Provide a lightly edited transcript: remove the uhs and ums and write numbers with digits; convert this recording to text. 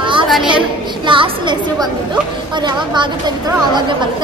Last ಹೆಸರು ಬಂದಿದ್ದು. ಅವ್ರು ಯಾವಾಗ ಬಾಗಿಲು ತೆಗಿತಾರೋ ಆವಾಗ ಬರುತ್ತೆ.